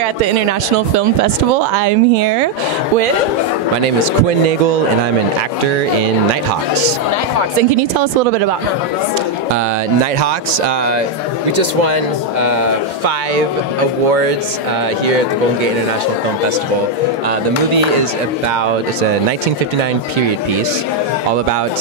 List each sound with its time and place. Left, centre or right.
0.5 s speech: right
11.8 s speech: right